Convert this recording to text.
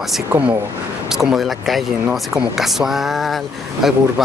Así como, pues como de la calle, ¿no? Así como casual, algo urbano.